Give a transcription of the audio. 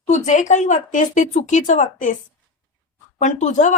तू जे काही वागतेस ते चुकीचं वागतेस, पण तुझं.